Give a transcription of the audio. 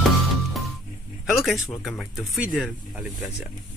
Halo guys, welcome back to Fidel Alif Raza.